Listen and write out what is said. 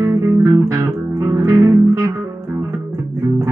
(no speech)